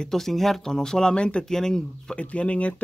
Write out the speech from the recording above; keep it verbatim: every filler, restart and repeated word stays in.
Estos injertos no solamente tienen, tienen este